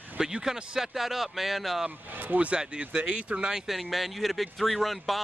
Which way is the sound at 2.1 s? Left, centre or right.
Right.